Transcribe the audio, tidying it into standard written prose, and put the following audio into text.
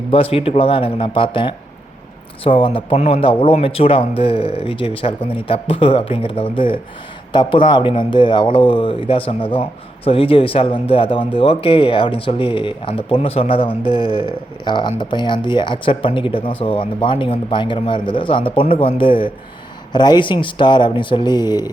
Big pass வீட்டுக்குள்ளே தான் எனக்கு நான் பார்த்தேன். ஸோ அந்த பொண்ணு வந்து அவ்வளோ மெச்சூர்டாக வந்து விஜய் விஷாலுக்கு வந்து நீ தப்பு அப்படிங்கிறத வந்து தப்பு தான் அப்படின்னு வந்து அவ்வளோ இதாக சொன்னதும், ஸோ விஜே விஷால் வந்து அதை வந்து ஓகே அப்படின்னு சொல்லி அந்த பொண்ணு சொன்னதை வந்து அந்த பையன் வந்து அக்செப்ட் பண்ணிக்கிட்டதும், ஸோ அந்த பாண்டிங் வந்து பயங்கரமாக இருந்தது. ஸோ அந்த பொண்ணுக்கு வந்து ரைசிங் ஸ்டார் அப்படின்னு சொல்லி.